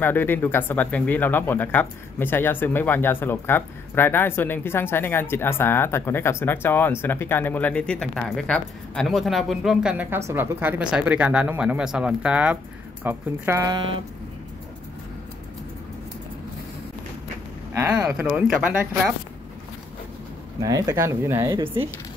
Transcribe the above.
แมวดื้อดิ้นดูกัดสะบัดเวียงวีเรารับหมดนะครับไม่ใช้ยาซึมไม่วางยาสลบครับรายได้ส่วนหนึ่งพี่ช่างใช้ในงานจิตอาสาตัดขนให้กับสุนัขจรสุนัขพิการในมูลนิธิต่างๆด้วยครับอนุโมทนาบุญร่วมกันนะครับสำหรับลูกค้าที่มาใช้บริการร้านน้องหมาน้องแมวซาลอนครับขอบคุณครับ อ้าวขนุนกลับบ้านได้ครับ ไหนตะกร้าหนูอยู่ไหนดูสิ